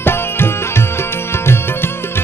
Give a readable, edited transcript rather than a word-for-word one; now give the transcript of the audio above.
(no speech)